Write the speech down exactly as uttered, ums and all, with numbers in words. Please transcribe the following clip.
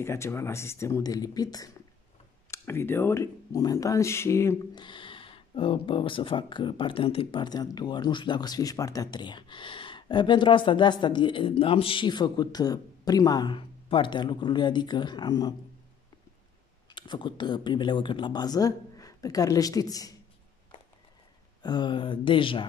Ceva la sistemul de lipit videouri momentan și uh, o să fac partea întâi, partea a doua, nu știu dacă o să fie și partea a treia. Uh, pentru asta, de asta am și făcut prima parte a lucrului, adică am făcut primele ochiuri la bază, pe care le știți uh, deja.